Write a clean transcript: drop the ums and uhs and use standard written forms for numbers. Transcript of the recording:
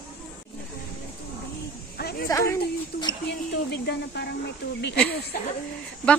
Ay, saan? Yung tubig daw na parang may tubig. Ano, saan?